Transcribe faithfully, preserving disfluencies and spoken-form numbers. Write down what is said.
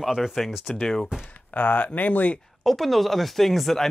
Other things to do. Uh, namely, open those other things that I